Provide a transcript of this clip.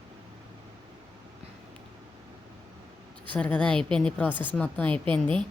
చూసారు కదా, అయిపోయింది ప్రాసెస్ మొత్తం అయిపోయింది.